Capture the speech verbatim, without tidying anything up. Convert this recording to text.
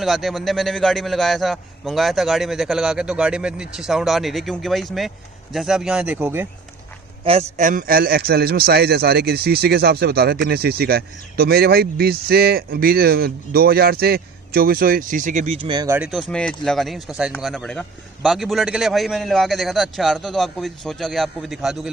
लगाते हैं बंदे, मैंने भी गाड़ी में लगाया था, मंगाया था गाड़ी में, देखा लगा के, तो गाड़ी में इतनी अच्छी साउंड आ नहीं रही, क्योंकि भाई इसमें जैसे आप यहाँ देखोगे S M L X L, इसमें साइज़ है सारे की, सीसी के हिसाब से बता रहा है कितने सीसी का है। तो मेरे भाई बीस से बीस दो हज़ार से चौबीस सौ सीसी के बीच में है गाड़ी, तो उसमें लगा नहीं, उसका साइज़ मंगाना पड़ेगा। बाकी बुलेट के लिए भाई मैंने लगा के देखा था, अच्छा आ रहा था, तो आपको भी सोचा कि आपको भी दिखा दूँ कि।